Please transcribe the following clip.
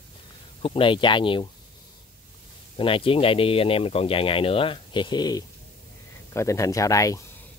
Khúc này chai nhiều. Bữa nay chuyến đây đi anh em mình còn vài ngày nữa. Coi tình hình sao đây.